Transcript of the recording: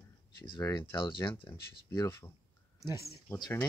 She's very intelligent and she's beautiful. Yes. What's her name?